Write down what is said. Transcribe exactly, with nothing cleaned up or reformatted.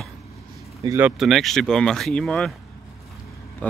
Ich glaube, der nächste Baum mache ich mal. Da